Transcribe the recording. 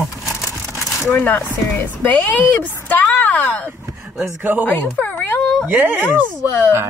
You're not serious. Babe, stop. Let's go. Are you for real? Yes. No.